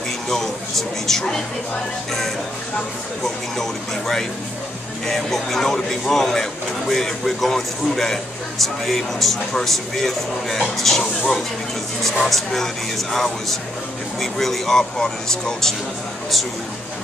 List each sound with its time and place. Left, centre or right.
0.3 s speech: centre
5.0 s a man's voice: centre